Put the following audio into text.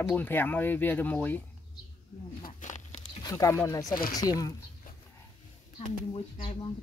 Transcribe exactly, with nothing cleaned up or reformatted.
បួន ប្រាំឲ្យវាទៅមួយ ខ្ញុំដាក់ កាលមុនសិតតែឈាម ធ្វើជាមួយឆ្កែបង។